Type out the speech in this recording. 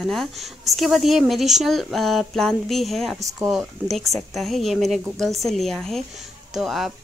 उसके बाद ये मेडिसिनल प्लांट भी है, आप इसको देख सकता है। ये मैंने गूगल से लिया है, तो आप।